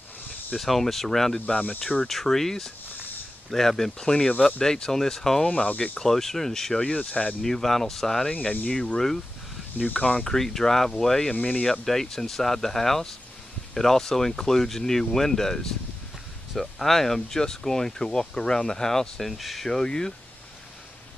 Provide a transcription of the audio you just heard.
This home is surrounded by mature trees. There have been plenty of updates on this home. I'll get closer and show you. It's had new vinyl siding, a new roof, new concrete driveway, and many updates inside the house. It also includes new windows. So I am just going to walk around the house and show you.